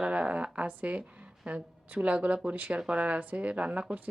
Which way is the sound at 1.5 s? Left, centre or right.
Right.